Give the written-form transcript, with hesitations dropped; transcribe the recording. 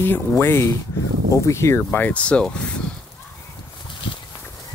Way over here by itself.